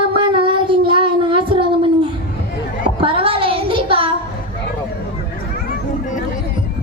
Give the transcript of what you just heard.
அம்மா நல்லா இருக்கீங்களா? என்ன ஆசீர்வாதம் பண்ணுங்க. பரவாயில்ல, எந்திரிப்பா.